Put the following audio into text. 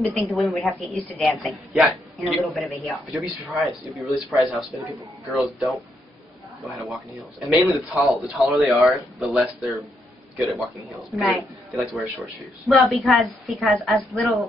Would think the women would have to get used to dancing. Yeah. In a little bit of a heel. But you'll be surprised. You'll be really surprised how many people, girls, don't know how to walk in heels. And mainly the taller they are, the less they're good at walking in heels. Right. They like to wear short shoes. Well, because us little